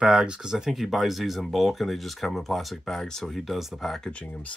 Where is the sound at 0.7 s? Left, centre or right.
Centre.